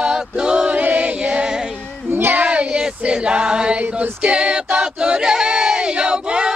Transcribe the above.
Turėjai, neįsileidus kitą turėjau.